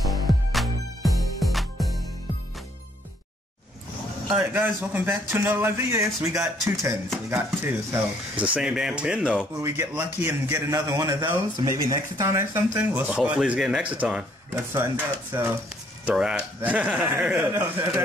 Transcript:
Alright guys, welcome back to another live video. Yes, we got two tins. We got two, so... It's the same damn tin though. Will we get lucky and get another one of those? Or maybe an Exciton or something? Well, hopefully he's getting Exciton. Let's find out, so... Throw that. No.